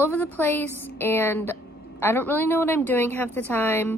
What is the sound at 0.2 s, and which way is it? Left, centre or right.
A woman's voice, centre.